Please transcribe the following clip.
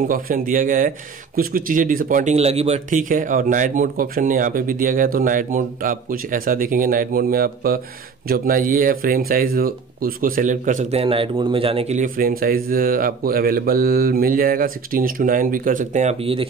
का ऑप्शन दिया गया है। कुछ कुछ चीज़ें डिसअपॉइंटिंग लगी बट ठीक है। और नाइट मोड का ऑप्शन यहाँ पे भी दिया गया है, तो नाइट मोड आप कुछ ऐसा देखेंगे। नाइट मोड में आप जो अपना ये है फ्रेम साइज उसको सेलेक्ट कर सकते हैं। नाइट मोड में जाने के लिए फ्रेम साइज आपको अवेलेबल मिल जाएगा, 16:9 भी कर सकते हैं आप। ये।